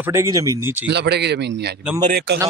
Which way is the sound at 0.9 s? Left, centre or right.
Right.